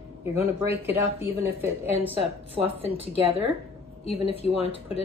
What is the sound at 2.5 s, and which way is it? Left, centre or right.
Speech, centre.